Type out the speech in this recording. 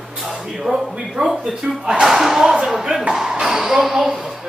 We broke the two. I had two balls that were good. We broke both of them.